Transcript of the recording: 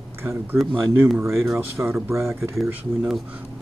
Kind of group my numerator. I'll start a bracket here so we know.